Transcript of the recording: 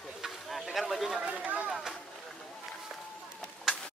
Nah, sekarang bajunya, bajunya belakang.